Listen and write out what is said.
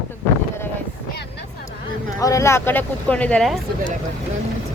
ಬಂದಿದ್ದಾರೆ guys. ಅವರೆಲ್ಲ ಆ ಕಡೆ ಕೂತ್ಕೊಂಡಿದ್ದಾರೆ.